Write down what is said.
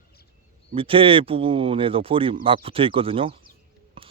밑에 부분에도 벌이 막 붙어 있거든요.